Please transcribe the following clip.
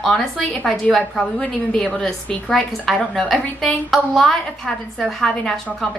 Honestly, if I do, I probably wouldn't even be able to speak right because I don't know everything. A lot of pageants though have a national competition.